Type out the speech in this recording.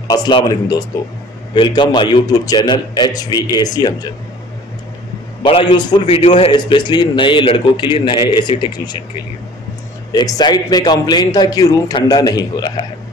अस्सलाम वालेकुम दोस्तों, welcome my YouTube channel HVAC Amjad. बड़ा यूज़फुल वीडियो है, स्पेशली नए लड़कों के लिए, नए एसी टेक्नीशियन के लिए। एक साइट में कंप्लेन था कि रूम ठंडा नहीं हो रहा है।